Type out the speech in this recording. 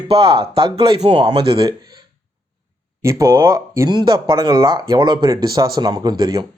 குறிப்பாக தக் லைஃபும் அமைஞ்சது. இப்போது இந்த படங்கள்லாம் எவ்வளோ பெரிய டிசாஸ்டர் நமக்கும் தெரியும்.